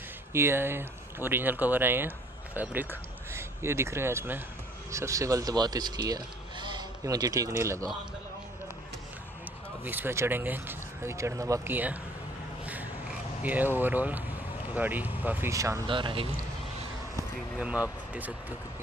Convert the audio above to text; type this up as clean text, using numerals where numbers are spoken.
ये है original cover है, ये फैब्रिक ये दिख रहे हैं इसमें। सबसे गलत बात इसकी है, ये मुझे ठीक नहीं लगा। अभी इस पर चढ़ेंगे, अभी चढ़ना बाकी है। ये है ओवरऑल गाड़ी काफ़ी शानदार है। प्रीमियम आप दे सकते हो।